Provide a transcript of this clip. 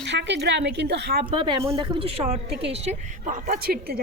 থাকে গ্রামে, কিন্তু হাব ভাব এমন দেখাবে যে শহর থেকে এসে পাতা ছিঁড়তে যায়।